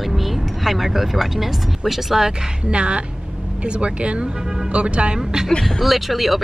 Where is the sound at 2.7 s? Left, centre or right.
Right.